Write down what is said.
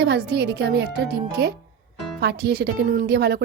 ভাজতে এদিকে আমি একটা ডিমকে ফাটিয়ে সেটাকে নুন দিয়ে ভালো করে।